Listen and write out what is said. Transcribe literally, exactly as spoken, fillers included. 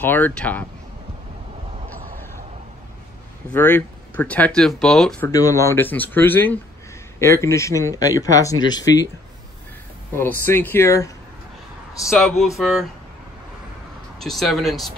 Hard top. Very protective boat for doing long distance cruising. Air conditioning at your passenger's feet. A little sink here. Subwoofer to seven inch.